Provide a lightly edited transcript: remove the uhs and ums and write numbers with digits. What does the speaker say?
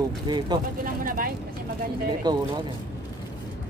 Ghê không? Ikaw lang muna, bay. Kasi magano sa'yo. Lưỡi câu nó này.